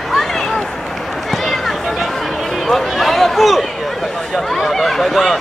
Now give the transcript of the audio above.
Fəqan yatma da, Fəqan.